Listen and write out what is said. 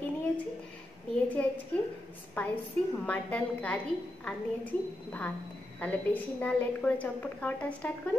নিয়েছি আজকে spicy mutton curry আর নিয়েছি ভাত। তাহলে বেশি না লেট করে চটপট খাওয়াটা স্টার্ট করি।